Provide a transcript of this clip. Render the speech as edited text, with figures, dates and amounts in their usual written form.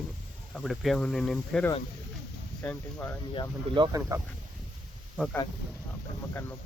આપણે ભેહુંને એને ફેરવાની છે. સેન્ટિંગ વાળાની આ બધું લોખંડ કાપે મકાન, આપણે મકાનમાં.